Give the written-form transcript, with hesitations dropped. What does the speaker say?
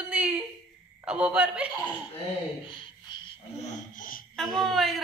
ఉంది. అబ్బో పర్మి, అమ్మో.